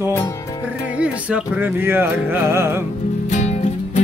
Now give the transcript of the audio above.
Sonrisa premiara.